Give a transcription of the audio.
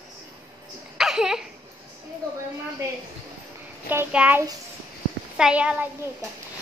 Oke guys, saya lagi.